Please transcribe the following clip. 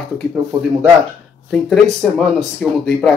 Aqui para eu poder mudar. Tem 3 semanas que eu mudei para